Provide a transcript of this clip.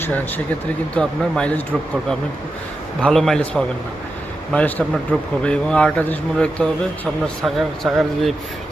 সেক্ষেত্রে কিন্তু আপনার মাইলেজ ড্রপ করবে, আপনি ভালো মাইলেজ পাবেন না, মাইলেজটা আপনার ড্রপ করবে। এবং আরেকটা জিনিস মনে রাখতে হবে, আপনার চাকার যে